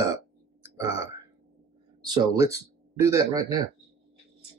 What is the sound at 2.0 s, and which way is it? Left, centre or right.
Speech, centre.